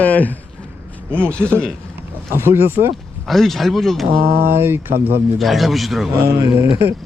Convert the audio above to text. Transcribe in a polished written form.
어머 세상에. 아, 보셨어요? 아이, 잘 보죠. 아이, 감사합니다. 잘 잡으시더라고요. 아, 예.